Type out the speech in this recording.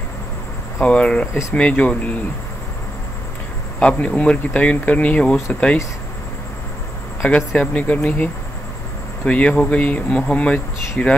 और इसमें जो आपने उम्र की तयन करनी है वो 27 अगस्त से आपने करनी है। तो ये हो गई मोहम्मद।